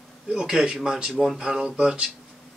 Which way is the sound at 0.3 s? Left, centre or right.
Centre.